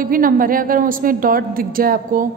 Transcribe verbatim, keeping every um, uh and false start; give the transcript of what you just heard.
कोई भी नंबर है, अगर उसमें डॉट दिख जाए आपको।